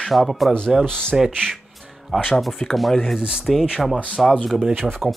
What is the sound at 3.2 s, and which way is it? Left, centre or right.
Speech, right.